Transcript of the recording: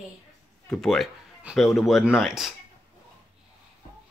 Good boy. Spell the word night.